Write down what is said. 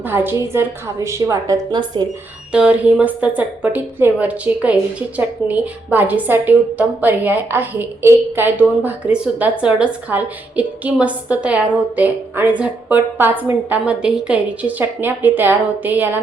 भाजी जर खावीशी वाटत नसेल तर ही मस्त चटपटीत फ्लेवरची कैरीची चटणी भाजीसाठी उत्तम पर्याय आहे. एक काय दोन भाकरीसुद्धा चढच खाल, इतकी मस्त तयार होते आणि झटपट 5 मिनिटांमध्ये ही कैरीची चटणी आपली तयार होते. याला.